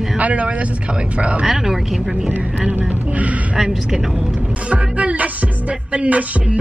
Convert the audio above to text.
I don't know where this is coming from. I don't know where it came from either. I don't know. I'm just getting old. Fergalicious definition.